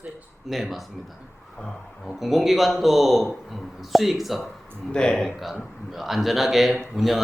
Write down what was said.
네, 맞습니다. 공공기관도 수익성, 네. 그러니까 안전하게 운영.